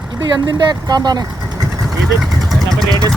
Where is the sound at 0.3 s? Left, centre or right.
Right.